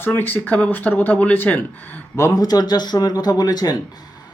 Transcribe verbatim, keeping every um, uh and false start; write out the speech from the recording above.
আশ্রমিক শিক্ষা ব্যবস্থার কথা বলেছেন, ব্রহ্মচর্যাশ্রমের কথা বলেছেন।